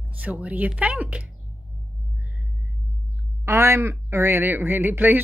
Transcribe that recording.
So what do you think? I'm really, really pleased.